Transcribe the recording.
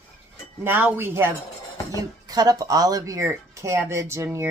Now we have, you cut up all of your cabbage and